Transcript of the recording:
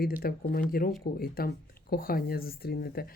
Поїдете в командировку і там кохання зустрінете.